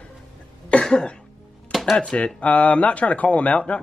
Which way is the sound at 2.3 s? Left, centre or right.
Left.